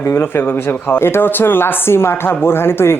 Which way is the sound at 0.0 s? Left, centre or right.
Left.